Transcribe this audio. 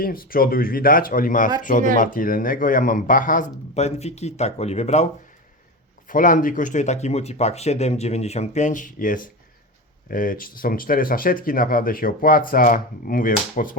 Z przodu już widać, Oli ma z przodu Martinelli. Martinelliego, ja mam Bacha z Benfiki, tak Oli wybrał. W Holandii kosztuje taki multipack 7,95, są cztery saszetki, naprawdę się opłaca. Mówię, pod